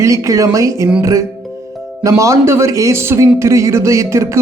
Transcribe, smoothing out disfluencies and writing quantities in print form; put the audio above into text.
வெள்ளிக்கிழமை இன்று நம் ஆண்டவர் இயேசுவின் திரு இருதயத்திற்கு.